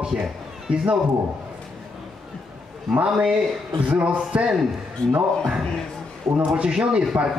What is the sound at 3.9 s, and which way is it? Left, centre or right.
Speech, right.